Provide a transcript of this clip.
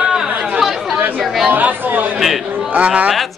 It's hot as hell in here, man. Dude, that's